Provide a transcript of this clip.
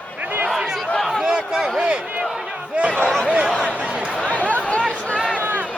Зека геть! Зека геть!